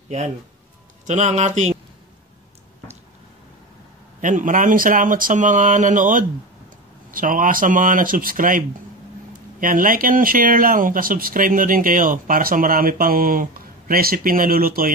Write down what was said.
Yan. Ito na ang ating. Yan, maraming salamat sa mga nanood. Tsaka sa mga nag-subscribe. Yan, like and share lang. Tapos subscribe na rin kayo para sa marami pang recipe na lulutuin.